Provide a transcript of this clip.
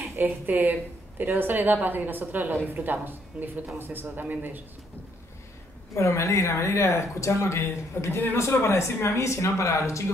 Pero son etapas que nosotros lo disfrutamos, disfrutamos eso también de ellos. Bueno, me alegra escuchar lo que tiene, no solo para decirme a mí, sino para los chicos.